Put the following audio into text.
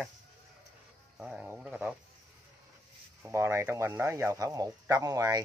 Đó, ăn uống rất là tốt. Con bò này trong mình nó vào khoảng 100 ngày.